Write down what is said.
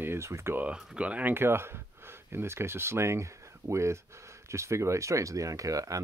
Is we've got an anchor, in this case a sling, with just figure eight straight into the anchor, and